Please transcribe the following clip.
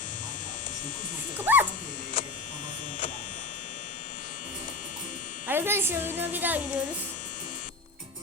Kapat. Arkadaşlar, oyuna bir daha giriyoruz.